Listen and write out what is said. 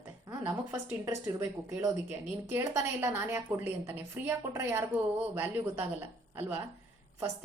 ನಮಗೆ first interest ಇರಬೇಕು ಕೇಳೋದಕ್ಕೆ. ನೀನು ಕೇಳ್ತಾನೆ ಇಲ್ಲ, ನಾನು ಯಾಕೆ ಕೊಡಲಿ ಅಂತಾನೆ. ಫ್ರೀಯಾಗಿ ಕೊಟ್ಟರೆ ಯಾರಿಗೂ ವ್ಯಾಲ್ಯೂ ಗೊತ್ತಾಗಲ್ಲ ಅಲ್ವಾ? ಫಸ್ಟ್.